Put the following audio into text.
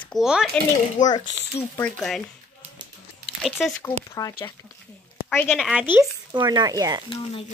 School, and it works super good. It's a school project. Are you gonna add these or not yet? No, not yet.